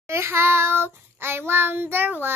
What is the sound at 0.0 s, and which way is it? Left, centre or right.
Child singing, right.